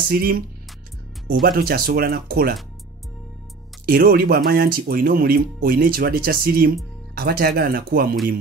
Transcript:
Siriimu oba tokyasobola nakukola. Era oli bw'amanya nti olina omulimu, olina ekirwadde kya siriimu, aba tayagala nakuwa mulimu.